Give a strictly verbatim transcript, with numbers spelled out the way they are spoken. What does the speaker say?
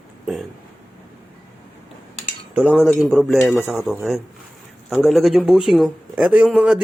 Ayan. Ito lang ang naging problema sa ito. Ayan. Tanggal agad yung bushing, oh. Ito yung mga